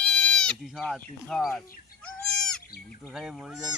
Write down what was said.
এই তুই সর, তুই সর, গুঁতো খাইয়ে মরে যাবি।